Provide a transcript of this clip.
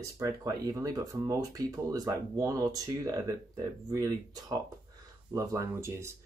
It's spread quite evenly, but for most people, there's like one or two that are the really top love languages.